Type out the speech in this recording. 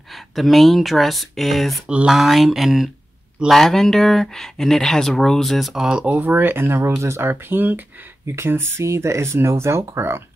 The main dress is lime and lavender, and it has roses all over it, and the roses are pink. You can see that it's no Velcro.